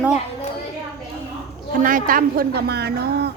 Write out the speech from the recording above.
เนาะ ทนายตั้มเพิ่นก็มาเนาะ